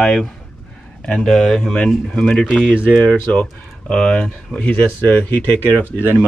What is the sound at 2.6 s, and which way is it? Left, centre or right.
Speech, centre.